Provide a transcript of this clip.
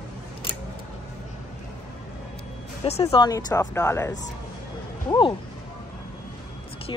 This is only $12. Ooh, it's cute.